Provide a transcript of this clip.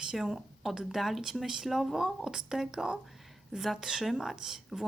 Się oddalić myślowo od tego, zatrzymać,